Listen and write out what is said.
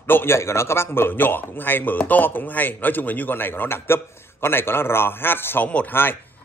Độ nhạy của nó các bác mở nhỏ cũng hay, mở to cũng hay. Nói chung là như con này của nó đẳng cấp. Con này của nó RH612.